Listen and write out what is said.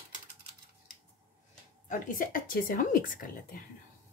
और इसे अच्छे से हम मिक्स कर लेते हैं।